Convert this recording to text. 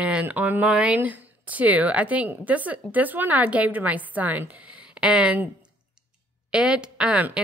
And on mine too, I think this one I gave to my son, and it